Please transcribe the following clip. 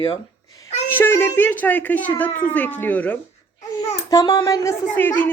Şöyle bir çay kaşığı da tuz ekliyorum. Tamamen nasıl sevdiğiniz.